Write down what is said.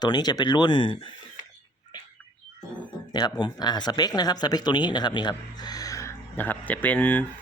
ตัวนี้จะเป็นรุ่น นะครับผมสเปคนะครับสเปคตัวนี้นะครับนี่ครับ นะครับ จะเป็น